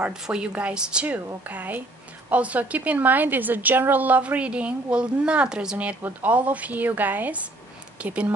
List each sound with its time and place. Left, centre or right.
0.0 s a woman's voice: centre